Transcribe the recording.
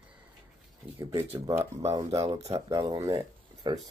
You can bet your bottom dollar, top dollar on that. First